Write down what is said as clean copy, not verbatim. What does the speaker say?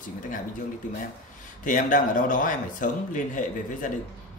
Sĩ Nguyễn Thanh Hải Bình Dương đi tìm em. Thì em đang ở đâu đó, em phải sớm liên hệ về với gia đình.